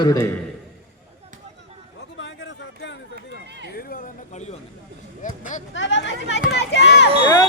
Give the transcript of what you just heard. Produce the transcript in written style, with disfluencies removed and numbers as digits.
ഭയങ്കര ശ്രദ്ധയാണ്, ശ്രദ്ധിക്കണം. പേര് കളി വന്നു.